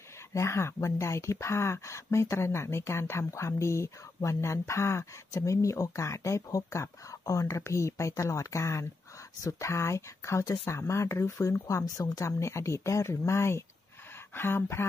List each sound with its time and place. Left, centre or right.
0.3 s speech: left